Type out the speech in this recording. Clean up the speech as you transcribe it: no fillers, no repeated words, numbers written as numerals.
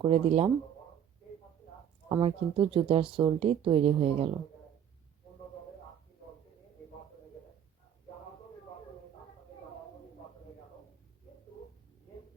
করে দিলাম। আমার কিন্তু জুতার সোলটি তৈরি হয়ে গেল।